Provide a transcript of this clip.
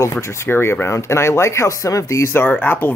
Richard Scarry around. And I like how some of these are Apple